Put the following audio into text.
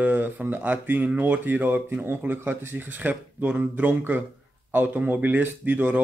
Van de A10 in Noord hier al heeft hij een ongeluk gehad. Is hij geschept door een dronken automobilist die door